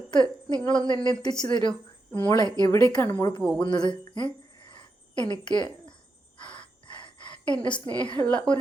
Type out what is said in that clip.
നിങ്ങളൊന്ന് എന്നെ എത്തിച്ചു തരുമോ? മോളെ, എവിടേക്കാണ് മോള് പോകുന്നത്? എനിക്ക് എന്നെ സ്നേഹമുള്ള ഒരു